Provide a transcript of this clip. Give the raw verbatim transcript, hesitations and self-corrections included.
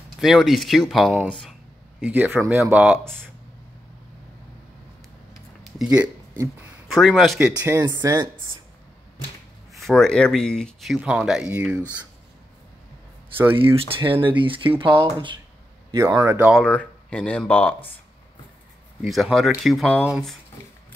Thing with these coupons you get from Inbox, you get you pretty much get ten cents for every coupon that you use. So use ten of these coupons, you earn a dollar in Inbox. Use a hundred coupons,